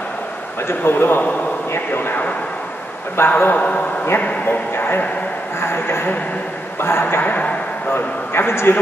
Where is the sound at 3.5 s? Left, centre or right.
Left.